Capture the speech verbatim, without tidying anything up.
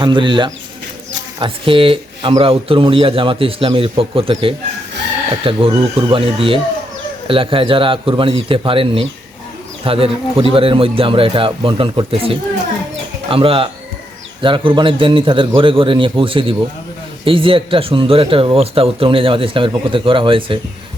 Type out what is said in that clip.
আলহামদুলিল্লাহ, আজকে আমরা উত্তরমুড়িয়া জামাতে ইসলামীর পক্ষ থেকে একটা গরু কুরবানি দিয়ে এলাকায় যারা কুরবানি দিতে পারেননি তাদের পরিবারের মধ্যে আমরা এটা বন্টন করতেছি। আমরা যারা কুরবানি দেননি তাদের ঘরে ঘরে নিয়ে পৌঁছে দিব। এই যে একটা সুন্দর একটা ব্যবস্থা উত্তরমুড়িয়া জামাতে ইসলামের পক্ষ থেকে করা হয়েছে।